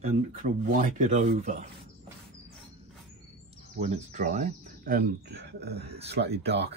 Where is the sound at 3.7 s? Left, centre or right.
Centre.